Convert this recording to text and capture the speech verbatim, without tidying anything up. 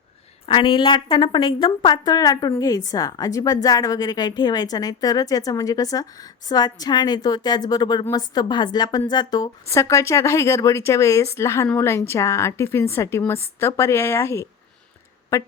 आणि लाटताना पण एकदम पातळ लाटून घ्यायचा, अजिबात जाड वगैरे काही ठेवायचा नाही, तरच याचा म्हणजे कसं स्वाद छान येतो, त्याचबरोबर मस्त भाजला पण जातो. सकाळच्या घाई गडबडीच्या वेळेस लहान मुलांच्या टिफिनसाठी मस्त पर्याय आहे. पट.